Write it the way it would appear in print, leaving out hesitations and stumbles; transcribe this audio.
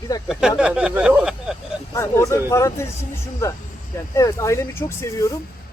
Bir dakika. Yönlendirmene bak. İkisini de Ha, orada söyledim. parantez içinde şunu da. Yani evet, ailemi çok seviyorum.